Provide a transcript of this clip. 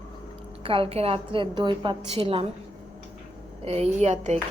কালকে রাত্রে দই পাচ্ছিলাম ইয়াতে।